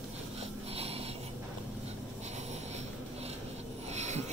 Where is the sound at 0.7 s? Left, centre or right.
Right.